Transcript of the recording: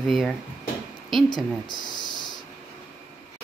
Weer internet.